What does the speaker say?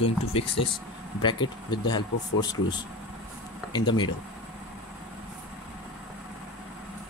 Going to fix this bracket with the help of 4 screws in the middle.